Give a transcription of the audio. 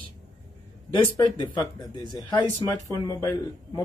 Despite the fact that there is a high smartphone mobile